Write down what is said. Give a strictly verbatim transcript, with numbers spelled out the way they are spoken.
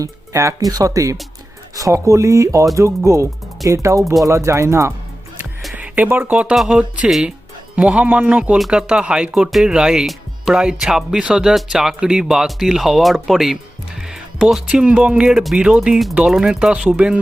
একই সাথে সকলেই অযোগ্য এটাও বলা যায় না। এবার কথা হচ্ছে, মহামান্য কলকাতা হাইকোর্টের রায়ে প্রায় ছাব্বিশ হাজার চাকরি বাতিল হওয়ার পরে পশ্চিমবঙ্গের বিরোধী দলনেতা শুভেন্দু।